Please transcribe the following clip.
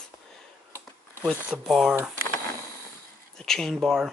with the bar, the chain bar.